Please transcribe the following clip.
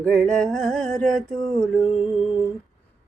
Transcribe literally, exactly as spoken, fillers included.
మంగళహారతులు.